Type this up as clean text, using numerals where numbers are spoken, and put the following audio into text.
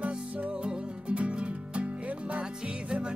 My soul, in my teeth and my